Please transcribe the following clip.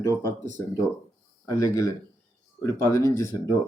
10 സെന്റോ അല്ലെങ്കിൽ ഒരു 15 സെന്റോ.